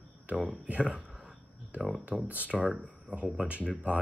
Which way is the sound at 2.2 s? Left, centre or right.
Right.